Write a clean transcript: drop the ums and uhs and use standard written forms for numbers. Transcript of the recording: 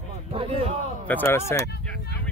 Put it in. That's what I was saying.